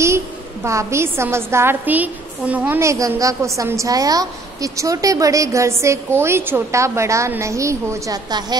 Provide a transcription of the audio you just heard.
भाभी समझदार थी, उन्होंने गंगा को समझाया कि छोटे बड़े घर से कोई छोटा बड़ा नहीं हो जाता है।